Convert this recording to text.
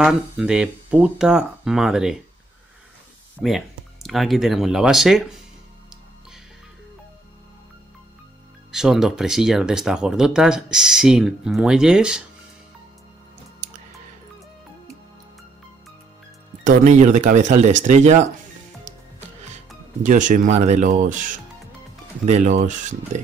De puta madre. Bien, aquí tenemos la base. Son dos presillas de estas gordotas sin muelles. Tornillos de cabezal de estrella. Yo soy más de los de